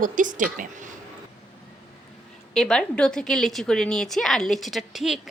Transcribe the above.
পরবর্তী স্টেপে। এবার ডো থেকে লেচি করে নিয়েছি, আর লেচিটা ঠিক